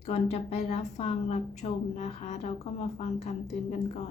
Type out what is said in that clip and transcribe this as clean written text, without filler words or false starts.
ก่อนจะไปรับฟังรับชมนะคะ เราก็มาฟังคำเตือนกันก่อน